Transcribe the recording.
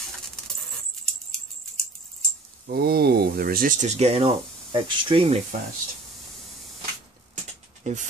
Oh, the resistor's getting up extremely fast. In